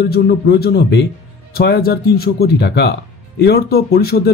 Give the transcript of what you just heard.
জন্য প্রয়োজন হবে ৬,৩০০ কোটি টাকা। এই অর্থ পরিশোধের।